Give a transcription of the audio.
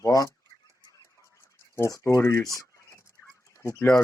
Повторююсь, купляв.